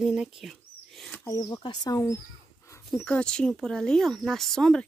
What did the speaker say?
Aqui, ó. Aí eu vou caçar um cantinho por ali, ó, na sombra.